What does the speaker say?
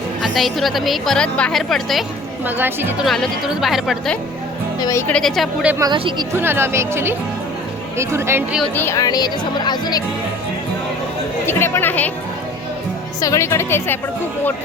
आता इथून आता मी परत बाहेर पडतोय. मगाशी जिथून आलो तिथूनच बाहेर पडतोय. तेव्हा इकडे त्याच्या पुढे मगाशी इथून आलो आम्ही. ॲक्च्युली इथून एंट्री होती आणि याच्यासमोर अजून एक तिकडे पण आहे. सगळीकडे तेच आहे, पण खूप मोठं.